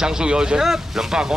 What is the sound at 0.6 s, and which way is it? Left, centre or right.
Speech, centre.